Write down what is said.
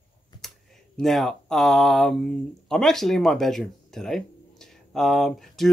Now, I'm actually in my bedroom today. Do